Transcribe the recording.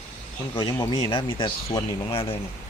มันก็ยังบ่มีนะ มีแต่ส่วนนี้ลงมาเลยนี่